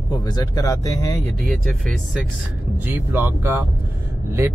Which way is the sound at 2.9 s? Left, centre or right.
Centre.